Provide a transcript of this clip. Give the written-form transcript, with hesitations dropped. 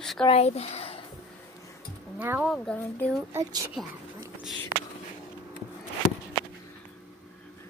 Subscribe. Now I'm gonna do a challenge.